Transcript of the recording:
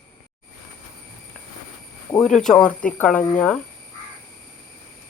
കുരു ചോർത്തിക്കളഞ്ഞ.